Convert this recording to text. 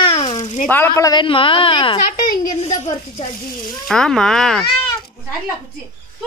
வாழைப்பழம் வேணுமா? சாப்பிட்டது இங்க இருந்து தான் பொறுத்துச்சு. ஆமா.